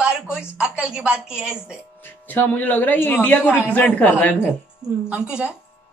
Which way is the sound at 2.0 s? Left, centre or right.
Left.